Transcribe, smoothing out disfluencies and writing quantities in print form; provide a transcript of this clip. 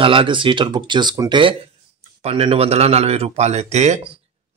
అలాగే seater book చేసుకుంటే 1240 రూపాయలు అయితే.